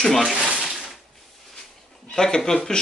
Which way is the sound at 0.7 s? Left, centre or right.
Centre.